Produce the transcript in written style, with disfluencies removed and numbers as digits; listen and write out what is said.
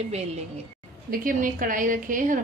Bell लेंगे। देखिए हमने कढ़ाई रखे है और।